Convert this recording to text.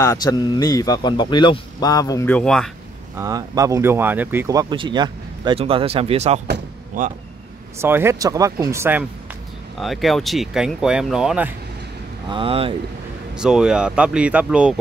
Trần nỉ và còn bọc ni lông, ba vùng điều hòa. Đấy, ba vùng điều hòa nhé quý cô bác quý chị nhá. Đây chúng ta sẽ xem phía sau, đúng không ạ? Soi hết cho các bác cùng xem. Đấy, keo chỉ cánh của em nó này. Đấy. Rồi táp ly táp lô của.